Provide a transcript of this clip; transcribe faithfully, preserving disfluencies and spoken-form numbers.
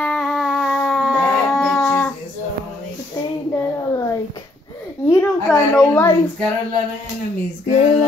Bad bitches is the only thing that I like. You don't got I got no life. Got a lot of enemies. Got a lot.